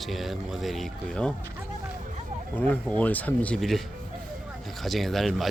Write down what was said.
제 모델이 있고요. 오늘 5월 31일 가정의 달.